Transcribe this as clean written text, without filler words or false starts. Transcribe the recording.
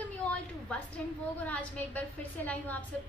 You all to Vastra and Vogue और आज मैं एक बार फिर से लाई हूँ आप सब।